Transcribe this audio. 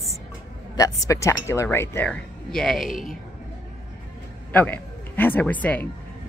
That's spectacular right there. Yay. Okay, as I was saying,